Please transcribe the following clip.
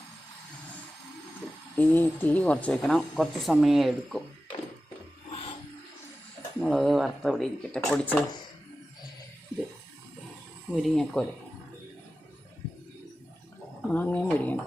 ഇനി തീ കുറച്ച് വെക്കണം, കുറച്ച് സമയം എടുക്കും. മുളക് വറുത്ത് ഇവിടെ ഇരിക്കട്ടെ. പൊടിച്ച് ഇത് മുരിങ്ങക്കോൽ, മാങ്ങയും മുരിങ്ങ.